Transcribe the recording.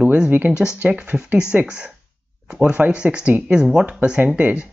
Do is we can just check 56 or 560 is what percentage.